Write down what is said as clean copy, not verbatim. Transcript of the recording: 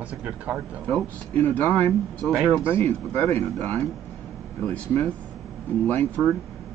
That's a good card, though. Phelps in a dime. So is Harold Baines, but that ain't a dime. Billy Smith, Langford.